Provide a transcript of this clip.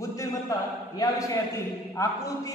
बुद्धिमत्ता या विषयातील आकृती.